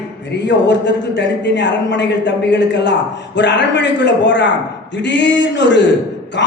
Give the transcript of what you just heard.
பெரிய ஒவ்வொருத்தருக்கும் தனித்தனி அரண்மனைகள் தம்பிகளுக்கெல்லாம். ஒரு அரண்மனைக்குள்ள போறான். திடீர்னு ஒரு